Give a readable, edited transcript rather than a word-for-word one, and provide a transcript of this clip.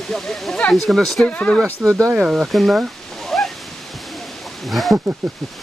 He's going to stoop for the rest of the day, I reckon, now.